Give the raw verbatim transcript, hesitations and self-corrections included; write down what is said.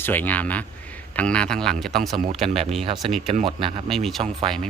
สวยงามนะ ทั้งหน้าทั้งหลังจะต้อง smooth กันแบบนี้ครับ สนิทกันหมดนะครับ ไม่มีช่องไฟไม่